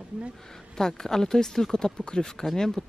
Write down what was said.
Tak, ale to jest tylko ta pokrywka, nie? Bo